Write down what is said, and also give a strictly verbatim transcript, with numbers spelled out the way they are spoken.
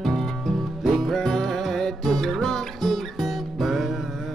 They cried to the rocks in my.